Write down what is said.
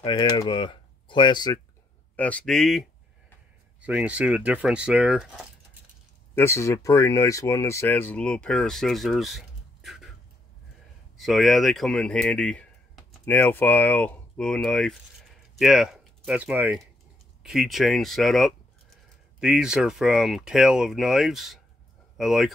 I have a classic SD, so you can see the difference there. This is a pretty nice one. This has a little pair of scissors. So yeah, they come in handy. Nail file, little knife. Yeah, that's my keychain setup. These are from Tale of Knives. I like